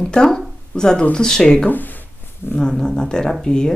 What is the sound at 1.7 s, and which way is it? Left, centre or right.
Speech, left.